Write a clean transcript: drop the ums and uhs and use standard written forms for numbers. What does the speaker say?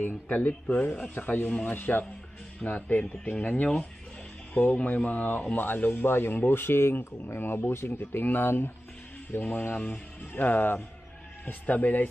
Caliper at saka yung mga shock natin. Titingnan nyo kung may mga umaalog ba yung bushing, kung may mga bushing titingnan, yung mga stabilizer.